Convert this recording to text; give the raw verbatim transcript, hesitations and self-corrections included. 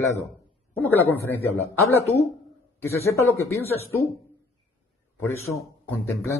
Hablado. ¿Cómo que la conferencia habla? Habla tú, que se sepa lo que piensas tú. Por eso, contemplando.